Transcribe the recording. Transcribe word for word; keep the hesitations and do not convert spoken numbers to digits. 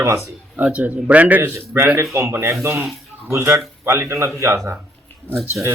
বাঁশি। আচ্ছা আচ্ছা branded. Branded company, একদম গুজরাট পালিটানা থেকে আসা। আচ্ছা।